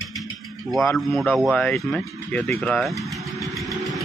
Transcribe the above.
Valve मुड़ा हुआ है इसमें, ये दिख रहा है।